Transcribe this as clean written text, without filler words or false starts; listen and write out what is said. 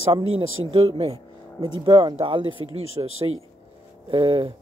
Sammenligner sin død med de børn, der aldrig fik lyset at se.